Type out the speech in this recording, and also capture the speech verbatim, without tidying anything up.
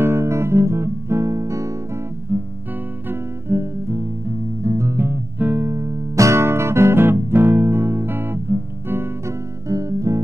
(no speech)